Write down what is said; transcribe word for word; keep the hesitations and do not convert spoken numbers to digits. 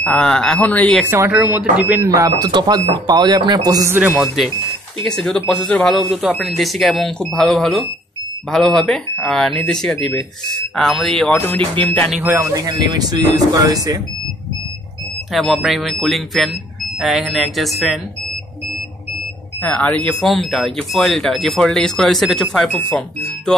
এখন এই x M আঠারোর মধ্যে ডিপেন্ড তফাৎ পাওয়া যায় আপনার প্রসেসরের মধ্যে, ঠিক আছে। যত প্রসেসর ভালো হবে তত আপনার নির্দেশিকা এবং খুব ভালো ভালো ভালোভাবে নির্দেশিকা দিবে। আমাদের অটোমেটিক ডিম টার্নিং হয়ে আমাদের এখানে limit switch use করা হয়েছে এবং আপনার এখানে কুলিং ফ্যান, এখানে অ্যাডজাস্ট ফ্যান, হ্যাঁ। আর এই যে ফোমটা, এই যে ফয়েলটা, যে ফয়েলটা ইউজ করা হয়েছে এটা হচ্ছে ফায়ারপ্রুফ ফোম। তো।